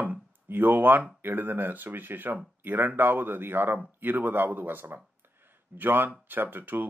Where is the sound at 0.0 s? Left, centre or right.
Right.